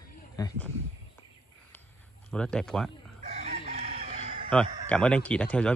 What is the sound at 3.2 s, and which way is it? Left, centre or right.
Chicken, centre.